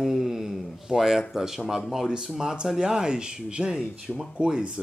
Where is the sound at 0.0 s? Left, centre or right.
Centre.